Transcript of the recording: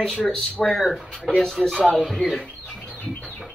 Make sure it's square against this side over here.